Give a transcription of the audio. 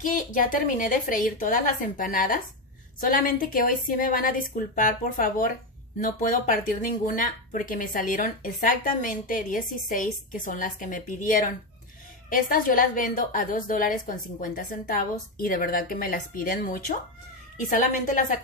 Aquí ya terminé de freír todas las empanadas, solamente que hoy sí me van a disculpar, por favor, no puedo partir ninguna porque me salieron exactamente 16, que son las que me pidieron. Estas yo las vendo a $2.50 y de verdad que me las piden mucho. Y solamente las saco.